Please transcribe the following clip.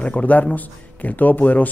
Recordarnos que el Todopoderoso